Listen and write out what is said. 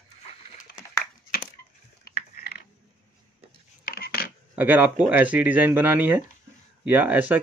अगर आपको ऐसी डिज़ाइन बनानी है या ऐसा।